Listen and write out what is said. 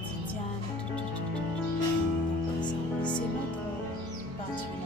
Diane, tout, tout, tout, tout. Donc, c'est notre partenaire.